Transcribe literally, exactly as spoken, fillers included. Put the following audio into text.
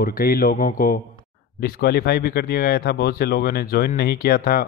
और कई लोगों को डिस्क्वालीफाई भी कर दिया गया था, बहुत से लोगों ने ज्वाइन नहीं किया था।